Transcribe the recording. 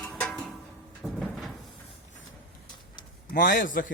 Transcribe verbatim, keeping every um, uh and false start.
Має захисний.